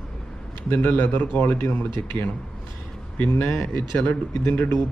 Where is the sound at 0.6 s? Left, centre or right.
Left.